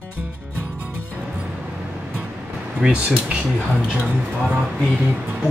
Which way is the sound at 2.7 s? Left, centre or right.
Centre.